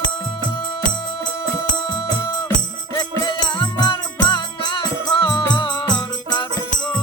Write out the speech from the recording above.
একে আমার ভাঙা ঘর, তার উপরে।